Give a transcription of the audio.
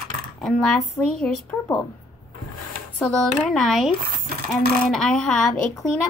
And lastly, here's purple. So those are nice. And then I have a cleanup.